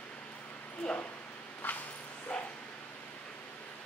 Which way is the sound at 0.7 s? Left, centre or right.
Left.